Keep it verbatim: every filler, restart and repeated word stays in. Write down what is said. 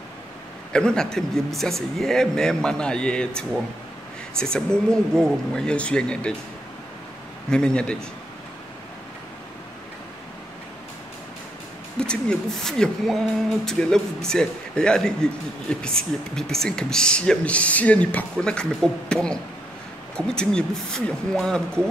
Ɛno na tam bi ebisa sɛ yɛɛ mmarima no a yɛte hɔ no, sɛ sɛ mo mo worɔworɔ mo ɛyɛ nso yɛnyɛ dɛ, mɛmɛ nyɛ dɛ. Motumi yɛ bu fu yɛ ho ara to the level bi sɛ ɛyɛ ade yɛ yɛ yɛpɛ sɛ yɛpɛ sɛ nka mehyia mehyia nipa korɔ na ka mebɔbɔ no. Kɔ motumi yɛ bu fu yɛ ho ara because.